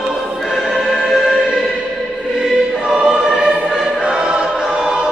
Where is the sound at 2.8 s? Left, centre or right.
Centre.